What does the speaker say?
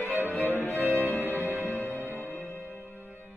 (no speech)